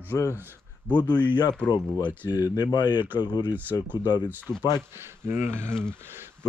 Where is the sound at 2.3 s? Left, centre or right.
Left.